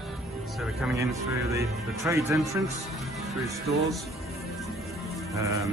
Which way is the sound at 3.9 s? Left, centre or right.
Centre.